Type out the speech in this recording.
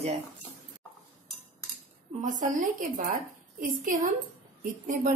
जाए। मसलने के बाद इसके हम इतने बड़े।